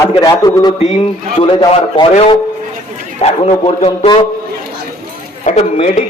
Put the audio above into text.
আজকের এতগুলো দিন চলে যাওয়ার পরেও এখনো পর্যন্ত একটা মেডিকেল।